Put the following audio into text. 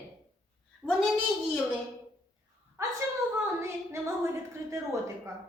Вони не їли. А чому вони не могли відкрити ротика?